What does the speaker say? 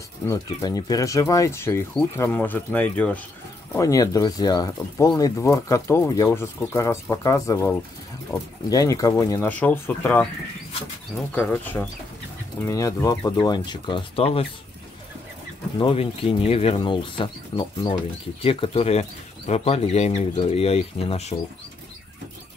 Ну, типа, не переживай, что их утром, может, найдешь. О, нет, друзья, полный двор котов, я уже сколько раз показывал. Я никого не нашел с утра. Ну, короче, у меня два подуванчика осталось. Новенький не вернулся. Но новенький. Те, которые пропали, я имею в виду, я их не нашел.